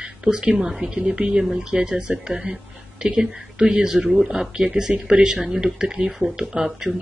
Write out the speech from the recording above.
तो उसकी माफ़ी के लिए भी ये अमल किया जा सकता है, ठीक है। तो ये ज़रूर आपकी किसी की परेशानी, दुख तकलीफ़ हो तो आप जो।